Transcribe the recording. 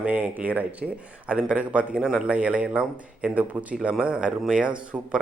Clear ஆயிடுச்சு. அதன் பிறகு பார்த்திங்கன்னா நல்லா இலையெல்லாம் எந்த பூச்சி இல்லாமல் அருமையாக சூப்பராக.